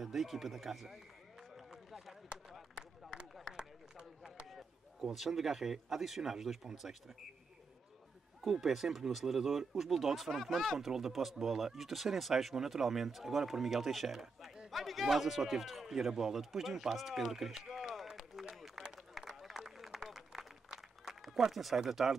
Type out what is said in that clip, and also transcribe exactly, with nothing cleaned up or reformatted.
Da equipa da casa, com Alexandre Garré a adicionar os dois pontos extra. Com o pé sempre no acelerador, os Bulldogs foram tomando controle da posse de bola e o terceiro ensaio chegou naturalmente, agora por Miguel Teixeira. O Asa só teve de recolher a bola depois de um passe de Pedro Crespo. O quarto ensaio da tarde.